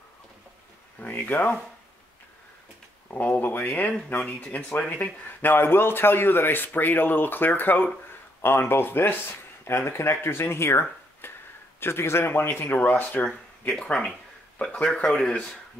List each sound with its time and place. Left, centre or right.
1.0 s speech: left
3.1 s speech: left
5.4 s a man's voice: left
8.4 s speech: left
11.8 s speech: left
14.6 s speech: left
15.0 s speech: centre